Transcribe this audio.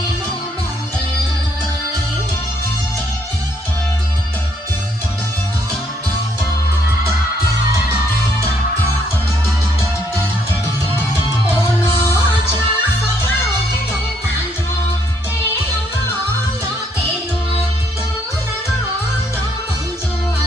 (no speech)